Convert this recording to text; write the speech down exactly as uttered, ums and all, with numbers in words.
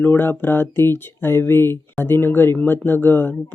Bhiloda Prantij highway, Gandhinagar Himmatnagar.